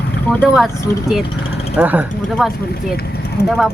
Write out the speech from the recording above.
ฮู้แต่ว่า 07 ฮู้แต่ว่า 07 แต่ว่า